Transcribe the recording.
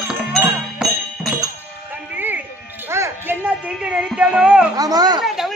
தம்பி, என்ன தீங்கு நினைத்தாலோ? ஆமா. என்ன தவறு?